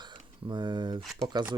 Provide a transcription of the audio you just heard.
Pokazuję.